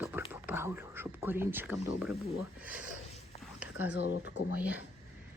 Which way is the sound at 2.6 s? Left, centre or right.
Centre.